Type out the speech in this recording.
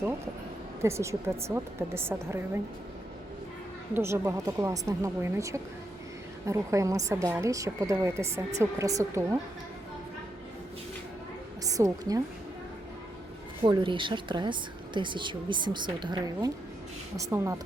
1550 гривень. Дуже багато класних новиночок. Рухаємося далі, щоб подивитися цю красоту. Сукня в кольорі шартрез 1800 гривень. Основна